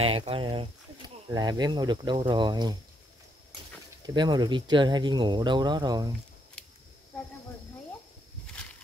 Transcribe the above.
Coi là bé Mèo Đực đâu rồi? Cái bé Mèo Đực đi chơi hay đi ngủ ở đâu đó rồi?